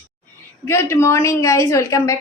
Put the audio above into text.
Good morning guys, welcome back.